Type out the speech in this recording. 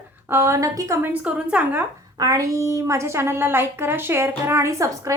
नक्की कमेंट्स करून सांगा आणि माझ्या चॅनलला लाईक करा, शेअर करा आणि सबस्क्राईब.